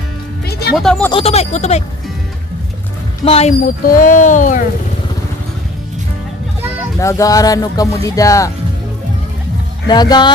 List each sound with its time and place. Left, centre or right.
0.5 s music: left
0.7 s speech: centre
1.1 s speech: left
3.3 s speech: left
7.0 s speech: centre
9.8 s speech: centre